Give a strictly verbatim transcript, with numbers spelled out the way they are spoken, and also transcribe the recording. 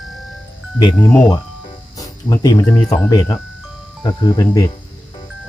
เบสนีโม่อะ มันตีมันจะมีสองเบสเนาะ ก็คือเป็นเบส